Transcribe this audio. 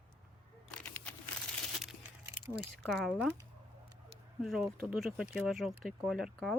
Ось калла. Жовту, дуже хотіла жовтий колір калла.